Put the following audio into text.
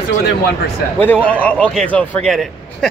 So within 1%. Within, okay, so forget it.